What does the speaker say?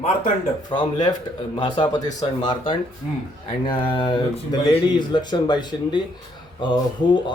Martand. From left, Mhalsapati's son Martand, and the lady is Lakshmanbai Shinde, who